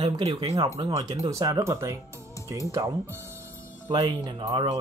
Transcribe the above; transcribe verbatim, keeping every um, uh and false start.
Thêm cái điều khiển học để ngồi chỉnh từ xa rất là tiện, chuyển cổng, play này nọ rồi.